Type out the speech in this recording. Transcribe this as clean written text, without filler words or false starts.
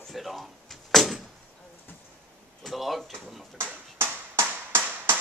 Fit on for the log to come up against.